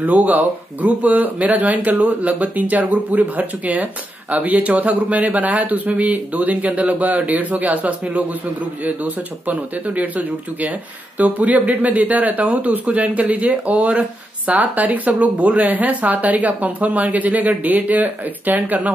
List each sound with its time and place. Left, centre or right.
0.0 s speech: right